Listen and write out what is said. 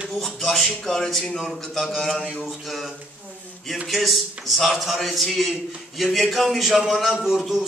Ուխտ դաշինք արեցի Նոր Կտակարանի ուխտը, եւ քեզ զարդարեցի, եւ եկա մի ժամանակ, որ դու